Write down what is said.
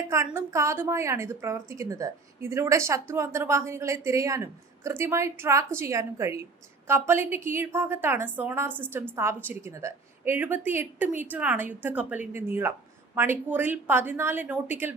കണ്ണും കാതുമായാണ് ഇത് പ്രവർത്തിക്കുന്നത്. ഇതിലൂടെ ശത്രു അന്തർവാഹിനികളെ തിരയാനും കൃത്യമായി ട്രാക്ക് ചെയ്യാനും കഴിയും. കപ്പലിന്റെ കീഴ്ഭാഗത്താണ് സോണാർ സിസ്റ്റം സ്ഥാപിച്ചിരിക്കുന്നത്. 78 മീറ്ററാണ് യുദ്ധക്കപ്പലിന്റെ നീളം. മണിക്കൂറിൽ 14 നോട്ടിക്കൽ